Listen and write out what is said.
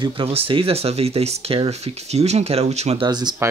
Viu pra vocês, dessa vez da Scary Freak Fusion, que era a última das Inspire.